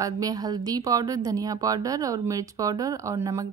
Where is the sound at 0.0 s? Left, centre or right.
Centre.